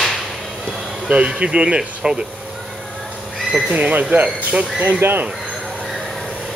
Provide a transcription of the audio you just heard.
So you keep doing this. Hold it. Stop doing like that. Stop going down.